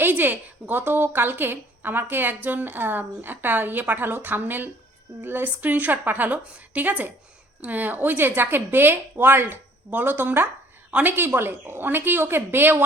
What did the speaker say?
এই যে গতকালকে আমাকে একজন একটা ইয়ে পাঠালো, থাম্বনেল স্ক্রিনশট পাঠালো, ঠিক আছে? ওই যে যাকে বে ওয়ার্ল্ড বলো তোমরা, অনেকেই বলে, অনেকেই ওকে বে।